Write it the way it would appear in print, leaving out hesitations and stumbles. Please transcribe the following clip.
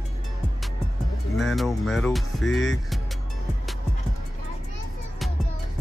Nano metal fig.